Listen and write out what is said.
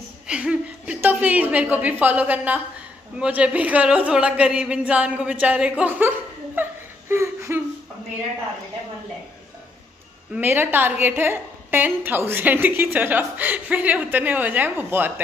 तो प्लीज़ मेरे को भी फॉलो करना, मुझे भी करो थोड़ा, गरीब इंसान को बेचारे को। अब मेरा टारगेट है 1 लाख की तरफ। मेरा टारगेट है 10,000 की तरफ, मेरे उतने हो जाए वो बहुत है।